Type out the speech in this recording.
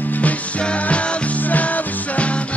Выше, выше, выше.